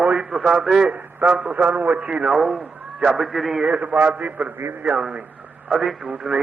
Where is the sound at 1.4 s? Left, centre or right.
Right.